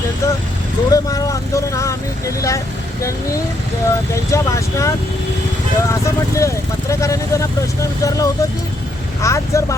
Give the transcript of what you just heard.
त्यांचं जोडे मारो आंदोलन हा आम्ही केलेला आहे. त्यांनी त्यांच्या भाषणात असं म्हटलेलं आहे, पत्रकारांनी त्यांना प्रश्न विचारला होता की आज जर